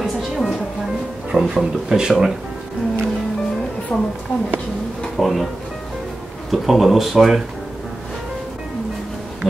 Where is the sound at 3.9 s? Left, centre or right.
Left.